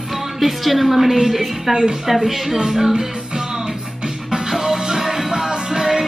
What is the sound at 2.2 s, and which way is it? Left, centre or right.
Speech, centre.